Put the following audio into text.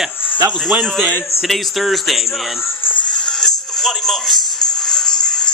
That was Wednesday. Today's Thursday, man. This is the Bloody Muffs.